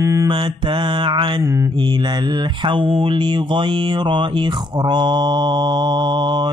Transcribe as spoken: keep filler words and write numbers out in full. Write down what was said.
متاعا إلى الحول غير إخراج.